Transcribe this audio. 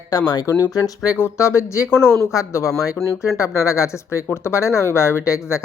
একটা micronutrient spray করতে হবে। যে কোনো অনুখাদ্য বা মাইক্রোনিউট্রিয়েন্ট আপনারা গাছে স্প্রে করতে পারেন। আমি বায়োভিটেক্স।